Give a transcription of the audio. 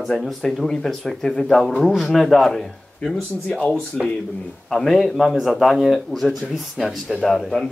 Z tej drugiej perspektywy dał różne dary. Wir müssen sie ausleben. A my mamy zadanie urzeczywistniać te dary. Dann